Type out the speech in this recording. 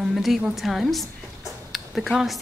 Medieval times. The castle.